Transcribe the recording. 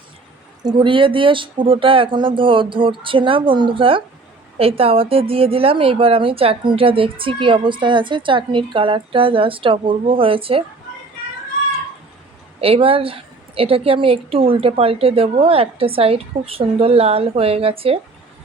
ঘুরিয়ে দিয়ে পুরোটা এখনও ধরছে না বন্ধুরা, এই তাওয়াতে দিয়ে দিলাম। এইবার আমি চাটনিটা দেখছি কি অবস্থায় আছে। চাটনির কালারটা জাস্ট অপূর্ব হয়েছে। এবার এটাকে আমি একটু উল্টে পাল্টে দেবো। একটা সাইড খুব সুন্দর লাল হয়ে গেছে।